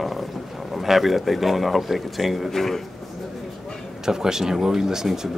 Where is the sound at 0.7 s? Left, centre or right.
Centre.